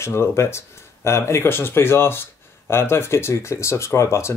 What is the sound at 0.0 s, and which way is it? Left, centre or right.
Speech, left.